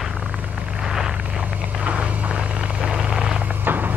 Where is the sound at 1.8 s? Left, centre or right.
Right.